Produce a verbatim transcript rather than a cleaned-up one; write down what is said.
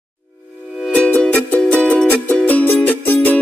(no speech)